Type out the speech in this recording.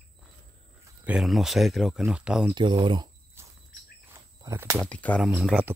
Pero no sé, creo que no está don Teodoro. Para que platicáramos un rato.